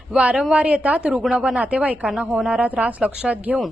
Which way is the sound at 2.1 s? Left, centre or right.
Right.